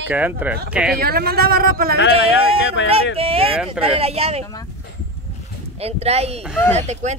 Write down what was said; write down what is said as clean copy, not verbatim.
Que entre. Porque yo le mandaba ropa a la Dale la llave, que para abrir. Que entre. Dale la llave. Entra y date cuenta.